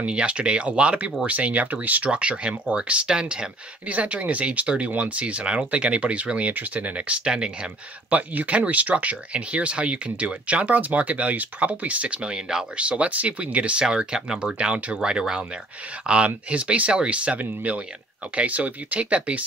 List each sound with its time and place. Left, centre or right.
0.0 s speech: right
2.0 s speech: right
3.9 s speech: right
7.2 s speech: right
8.1 s speech: right
12.2 s speech: centre
12.7 s speech: right
13.8 s speech: centre
16.3 s speech: right